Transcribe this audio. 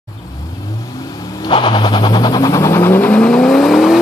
(no speech)